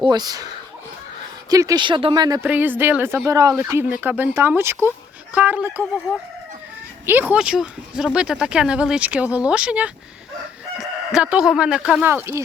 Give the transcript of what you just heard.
Ось. Тільки що до мене приїздили, забирали півника бентамочку карликового. І хочу зробити таке невеличке оголошення. Для того в мене канал і